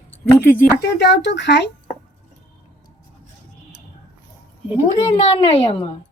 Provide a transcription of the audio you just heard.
রুটি দিয়ে হাতে দাও তো খাই। ঘুরে না নাই আমার।